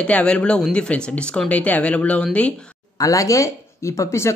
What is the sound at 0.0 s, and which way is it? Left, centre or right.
Speech, centre.